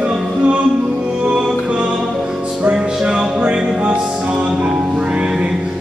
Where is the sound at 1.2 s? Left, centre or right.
Centre.